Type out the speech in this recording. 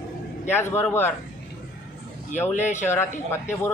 त्याचबरोबर येवले शहरातील फत्तेबुरुज.